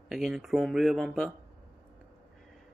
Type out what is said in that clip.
Again, chrome rear bumper.